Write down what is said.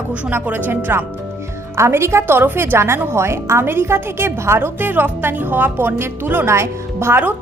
ঘোষণা করেছেন ট্রাম্প। আমেরিকার তরফে জানানো হয়, আমেরিকা থেকে ভারতে রপ্তানি হওয়া পণ্যের তুলনায় ভারত